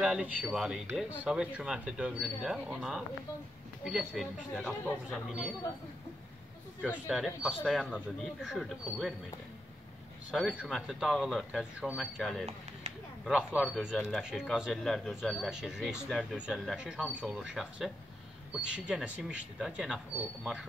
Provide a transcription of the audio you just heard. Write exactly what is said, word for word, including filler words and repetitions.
Vəli kişi var idi. Sovet hökuməti dövründə ona bilet vermişlər. Avtobusa minib, göstərib, pastayanla da deyib, düşürdü, pul vermirdi. Sovet hökuməti dağılır, təzə hökumət gəlir, raflar da özəlləşir, qazellər də özəlləşir, reyslər də özəlləşir, hamısı olur şəxsi. Bu kişi genə simişdi də, genə o marşrut.